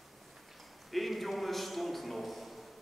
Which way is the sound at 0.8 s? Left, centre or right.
Centre.